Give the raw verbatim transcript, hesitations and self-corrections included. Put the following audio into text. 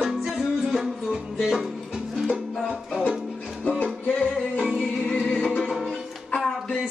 Oh, oh, okay. I've been.